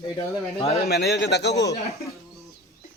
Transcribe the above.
আরে ম্যানেজারকে দেখাবো।